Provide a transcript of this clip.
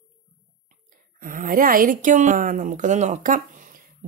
ആരായിരിക്കും? നമുക്കൊന്ന് നോക്കാം.